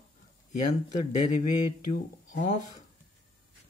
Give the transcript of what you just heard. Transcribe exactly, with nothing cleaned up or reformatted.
Nth derivative of.